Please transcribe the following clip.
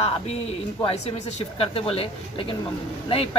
अभी इनको आईसीयू में से शिफ्ट करते बोले, लेकिन नहीं।